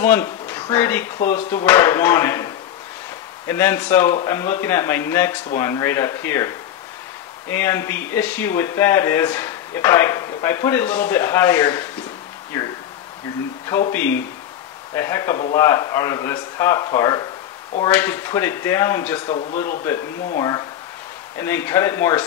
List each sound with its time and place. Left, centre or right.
0.0 s speech: centre
13.7 s speech: centre
19.2 s speech: centre